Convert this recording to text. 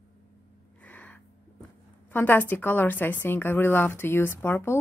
Fantastic colors, I think. I really love to use purple.